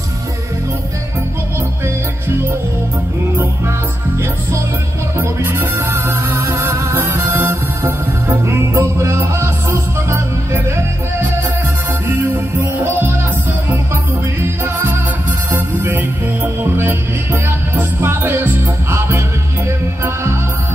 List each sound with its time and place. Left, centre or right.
5.4 s music: right
12.8 s music: right
14.6 s music: right